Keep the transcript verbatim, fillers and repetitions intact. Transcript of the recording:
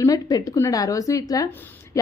Helmet పెట్టుకున్నాడు ఆ రోజు. ఇట్లా.